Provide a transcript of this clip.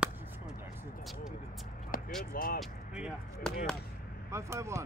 Good score there. Good lob. Yeah. Good work. 5-5-1.